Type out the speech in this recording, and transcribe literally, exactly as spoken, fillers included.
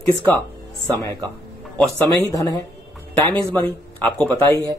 किसका? समय का। और समय ही धन है, time is money, आपको पता ही है।